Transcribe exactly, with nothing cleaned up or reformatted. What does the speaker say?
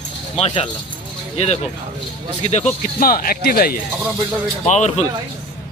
माशाल्लाह। ये देखो इसकी, देखो कितना एक्टिव है ये, पावरफुल।